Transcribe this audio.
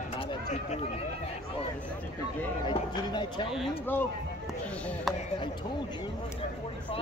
Not at 2:30. Oh, this stupid game. Didn't I tell you, bro? I told you.